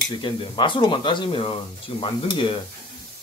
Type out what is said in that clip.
수 있겠는데 맛으로만 따지면 지금 만든 게.